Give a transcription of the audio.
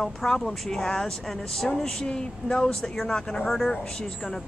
problem she has, and as soon as she knows that you're not going to hurt her, she's going to